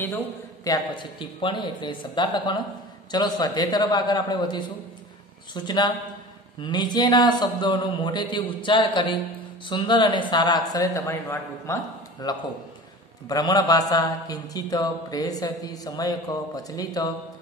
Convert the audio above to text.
દો. ત્યાર પછી ટિપ્પણી એટલે શબ્દાર્થ લખવાનો. ચલો, સ્વાધ્યાય તરફ આગળ આપણે વધીશું. સૂચના: નીચેના શબ્દોનું મોટેથી ઉચ્ચાર કરી સુંદર અને સારા અક્ષરે તમારી નોટબુકમાં લખો. ભ્રમણ ભાષા, કિંચિત, પ્રેયસતી, સમયક, પ્રચલિત.